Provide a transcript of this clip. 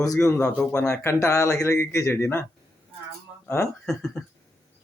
रोज घेऊन जातो, पण कंटाळा आला की लगेच खिचडी ना. हा, मग. हा?